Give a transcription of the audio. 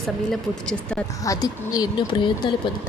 సమయంలో పూర్తి చేస్తారు. ఆర్థికంగా ఎన్నో ప్రయోజనాలు పొందుతారు.